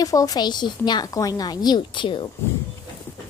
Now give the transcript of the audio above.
Beautiful face is not going on YouTube.